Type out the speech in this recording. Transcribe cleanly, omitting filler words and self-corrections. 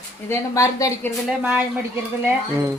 இது என்ன மருந்து அடிக்கிறதுல, மாயம் அடிக்கிறதுல.